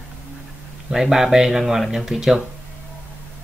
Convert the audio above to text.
Lấy 3B ra ngoài làm nhân tử chung.